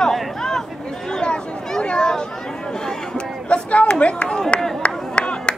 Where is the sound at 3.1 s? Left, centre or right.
Left.